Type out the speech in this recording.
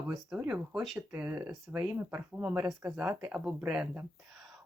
Історію ви хочете своїми парфумами розказати або брендом.